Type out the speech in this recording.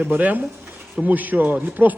Беремо, тому що не просто.